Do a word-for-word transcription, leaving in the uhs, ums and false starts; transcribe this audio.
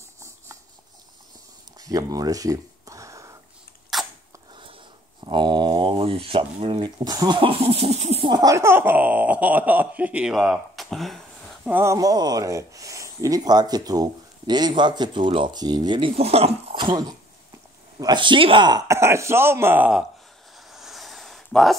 Sì, amore, sì. Oh, ma no, Shiva, amore, vieni qua anche tu, vieni qua anche tu, Loki, vieni qua. Ma Shiva, insomma, basta.